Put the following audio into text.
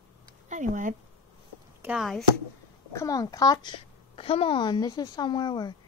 Anyway, guys, come on, Koch. Come on, this is somewhere where